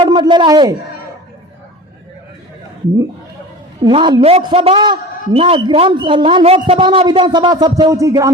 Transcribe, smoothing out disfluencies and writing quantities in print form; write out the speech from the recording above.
म्हटलेलं आहे, ना लोकसभा ना ग्राम, ना लोकसभा ना विधानसभा, सबसे ऊंची ग्राम.